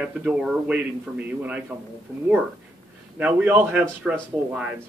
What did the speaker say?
At the door waiting for me when I come home from work. Now, we all have stressful lives.